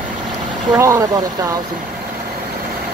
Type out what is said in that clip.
We're hauling about 1,000.